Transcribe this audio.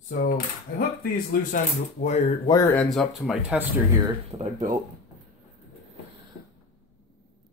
So I hooked these loose end wire ends up to my tester here that I built.